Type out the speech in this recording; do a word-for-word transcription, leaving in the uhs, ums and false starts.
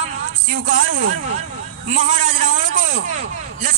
स्वीकार हो। महाराज रावण को।